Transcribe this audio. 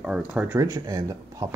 Our cartridge and pop